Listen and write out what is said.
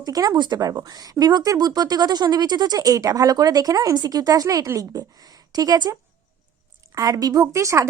কিনা বুঝতে পারবো। বিভক্তির ব্যুৎপত্তিগত সন্ধি বিচ্ছেদ হচ্ছে এইটা, ভালো করে দেখে নাও, এমসিকিউতে আসলে এটা লিখবে, ঠিক আছে। আর বিভক্তির সাধারণ